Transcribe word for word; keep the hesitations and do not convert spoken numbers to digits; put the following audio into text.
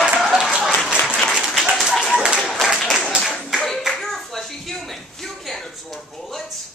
Wait, but you're a fleshy human. You can't absorb bullets.